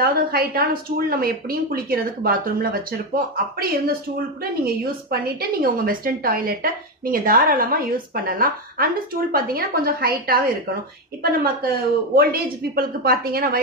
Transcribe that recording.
அதாவது ஹைட்டான ஸ்டூல் நம்ம எப்படியும் குளிக்கிறதுக்கு பாத்ரூம்ல வச்சிருப்போம். அப்படி இருந்த ஸ்டூல் கூட நீங்க யூஸ் பண்ணிட்டு நீங்க உங்க வெஸ்டர்ன் டாய்லெட்டை நீங்க தாராளமா யூஸ் பண்ணலாம். அந்த ஸ்டூல் பார்த்தீங்கன்னா கொஞ்சம் ஹைட்டாவே இருக்கணும். இப்போ நமக்கு ஓல்டேஜ் பீப்புளுக்கு பார்த்தீங்கன்னா